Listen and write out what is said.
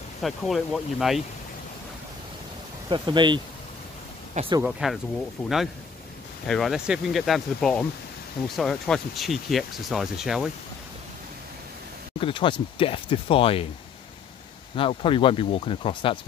So call it what you may, but for me, I still got to count as a waterfall, no? Okay, right, let's see if we can get down to the bottom and we'll start, try some cheeky exercises, shall we? I'm going to try some death defying. No, I probably won't be walking across that, to be